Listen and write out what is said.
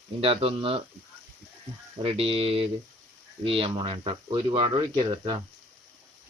ഇതിന്റെ അകത്തൊന്ന് റെഡി ചെയ്ത് ഇത് ചെയ്യാൻ പോണേ കേട്ടോ. ഒരുപാട് ഒഴിക്കരുത് കേട്ടോ.